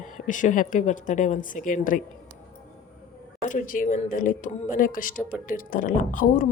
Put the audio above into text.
Wish you happy birthday once again ರೀ. ಯಾರು ಜೀವನದಲ್ಲಿ ತುಂಬಾ ಕಷ್ಟಪಟ್ಟಿರ್ತಾರಲ್ಲ, ಅವ್ರ.